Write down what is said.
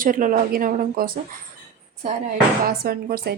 ఫ్యూచర్లో లాగిన్ అవ్వడం కోసం ఒకసారి ఐడి పాస్వర్డ్ని కూడా సెట్.